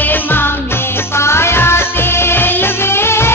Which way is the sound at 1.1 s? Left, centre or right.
Left.